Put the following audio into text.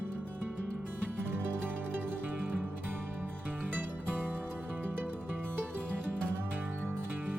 (no speech)